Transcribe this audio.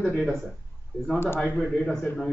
The data set. It's not the height weight data set. Now.